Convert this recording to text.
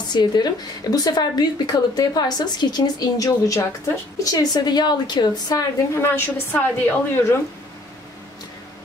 Ederim. Bu sefer büyük bir kalıpta yaparsanız kekiniz ince olacaktır. İçerisine de yağlı kağıt serdim. Hemen şöyle sadeyi alıyorum.